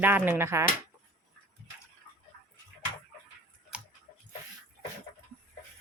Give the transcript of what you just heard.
ด้านหนึ่งนะคะ